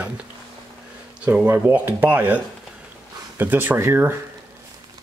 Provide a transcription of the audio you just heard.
So I walked by it, but this right here,